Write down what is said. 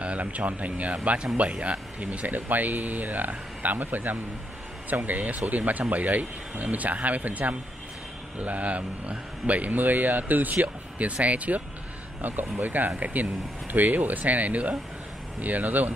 Làm tròn thành 370 chẳng hạn, thì mình sẽ được vay là 80% trong cái số tiền 370 đấy. Mình trả 20% là 74 triệu tiền xe trước, cộng với cả cái tiền thuế của cái xe này nữa thì nó rơi vào.